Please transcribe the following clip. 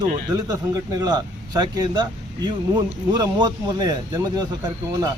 ದಲಿತ ಸಂಘಟನೆಗಳ ಶಾಖೆಯಿಂದ ಈ 133ನೇ ಜನ್ಮದಿನೋತ್ಸವ ಕಾರ್ಯಕ್ರಮವನ್ನು.